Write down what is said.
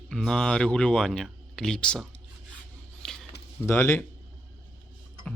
На регулювання кліпса. Далі.